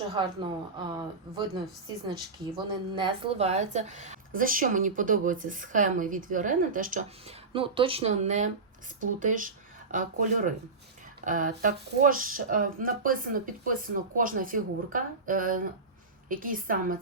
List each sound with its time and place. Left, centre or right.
0.1 s a woman's voice: centre